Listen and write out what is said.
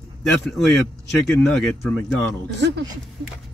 Definitely a chicken nugget from McDonald's.